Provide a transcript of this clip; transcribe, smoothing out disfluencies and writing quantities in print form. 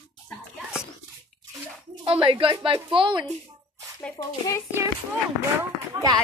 Oh my gosh, my phone! My phone. Here's your phone, bro. Yeah.